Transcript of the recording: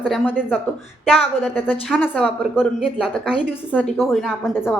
कचऱ्यामध्येच जातो. त्या अगोदर त्याचा छान असा वापर करून घेतला तर काही दिवसासाठी का होईना आपण त्याचा.